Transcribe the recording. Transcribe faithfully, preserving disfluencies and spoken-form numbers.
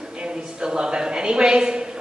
And we still love them anyways.